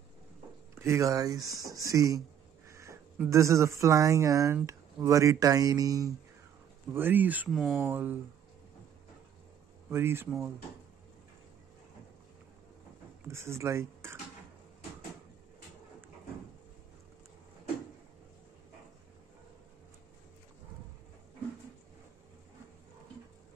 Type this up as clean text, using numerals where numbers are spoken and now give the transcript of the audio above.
Hey guys, see, this is a flying ant, very tiny, very small, very small. This is like.